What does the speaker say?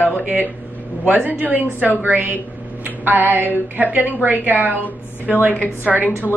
It wasn't doing so great. I kept getting breakouts. I feel like it's starting to look